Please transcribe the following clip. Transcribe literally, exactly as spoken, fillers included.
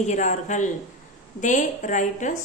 எழுதுகிறார்கள். They write.